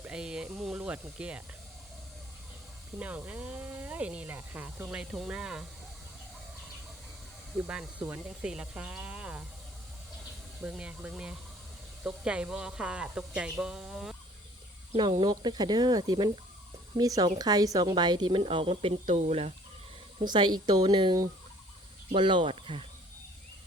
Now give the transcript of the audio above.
ไอ้มุ้งลวดเมื่อกี้อะพี่น้องเอ้ยนี่แหละค่ะทงไรทงหน้า อยู่บ้านสวนจังสี่ละค่ะ เบิ่งเนี่ยเบิ่งเนี่ยตกใจบ่ค่ะ ตกใจบ่น้องนกเด้อค่ะเด้อที่มันมีสองไข่สองใบที่มันออกมาเป็นตูแล้วสงสัยอีกตัวหนึ่งบ่หลอดค่ะ